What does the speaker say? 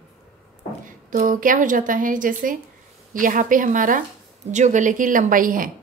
तो क्या हो जाता है, जैसे यहाँ पे हमारा जो गले की लंबाई है।